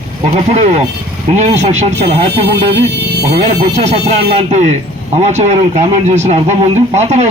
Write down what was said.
ఒకప్పుడు engineering section చాలా హ్యాపీగా ఉండేది. ఒకవేళ బొత్స సత్యనారాయణ లాంటి అమాచవారు కామెంట్ చేసిన అర్థం ఉంది. పాత.